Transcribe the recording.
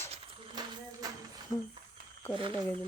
കുറേ ലഗേജ്.